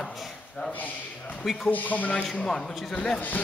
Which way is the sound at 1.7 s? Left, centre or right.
Left.